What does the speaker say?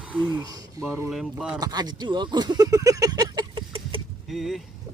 Wih, baru lempar. Tak kaget juga aku.